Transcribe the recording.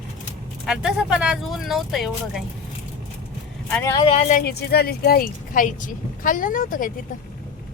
आणि तसं पण आज ऊन नव्हतं एवढं काही. आणि आल्या आल्या हिची झाली घाई खायची. खाल्लं नव्हतं काय तिथं?